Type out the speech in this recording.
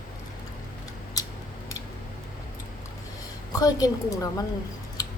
เคยกินกุ้งแล้วมัน